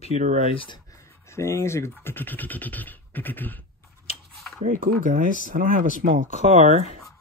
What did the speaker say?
Computerized things. Very cool, guys. I don't have a small car.